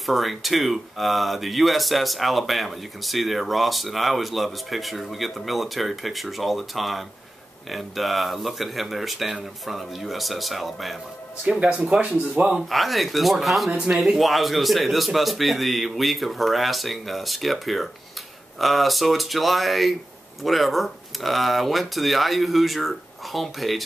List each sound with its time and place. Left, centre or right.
0.0 s speech: centre
11.4 s speech: centre
12.6 s speech: centre